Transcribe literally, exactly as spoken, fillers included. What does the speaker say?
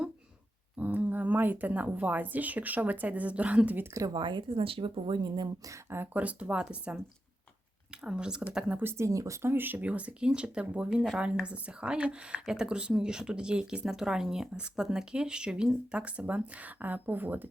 Маєте на увазі, що якщо ви цей дезодорант відкриваєте, значить, ви повинні ним користуватися, можна сказати так, на постійній основі, щоб його закінчити, бо він реально засихає. Я так розумію, що тут є якісь натуральні складники, що він так себе поводить.